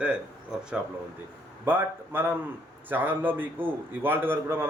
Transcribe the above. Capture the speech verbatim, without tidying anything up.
వర్క్షాప్లో ఉంది. బట్ మనం ఛానల్లో మీకు ఇవాళ వరకు కూడా మనం.